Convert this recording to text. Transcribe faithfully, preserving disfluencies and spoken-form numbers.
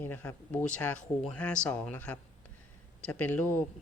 นี่นะครับ บูชาครูห้าสองนะครับ จะเป็นรูป